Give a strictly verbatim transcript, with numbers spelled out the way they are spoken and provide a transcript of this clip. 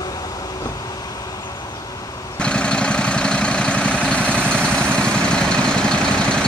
(no speech)